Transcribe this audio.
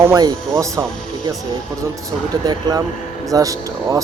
অমায়িক, অসাম, ঠিক আছে। এই পর্যন্ত ছবিটা দেখলাম, জাস্ট।